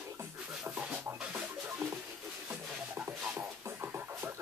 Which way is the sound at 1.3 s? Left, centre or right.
Right.